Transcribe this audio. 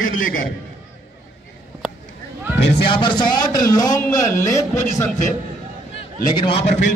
गेंद लेकर फिर से यहां पर shot long leg position से, लेकिन वहां पर फील्ड।